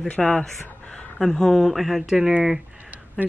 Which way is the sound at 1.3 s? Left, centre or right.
Centre.